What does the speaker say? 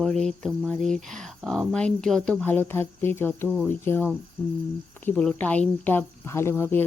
তোমাদের মাইন্ড যত ভালো থাকবে, যত কী বলবো, টাইমটা ভালোভাবে।